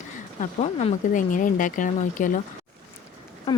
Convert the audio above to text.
അപ്പോൾ നമുക്കിത് എങ്ങനെ ഉണ്ടാക്കണം നോക്കിയാലോ.